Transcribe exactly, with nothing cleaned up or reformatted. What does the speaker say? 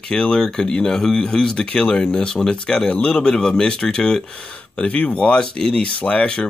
Killer? Could, you know, who who's the killer in this one? It's got a little bit of a mystery to it. But if you've watched any slasher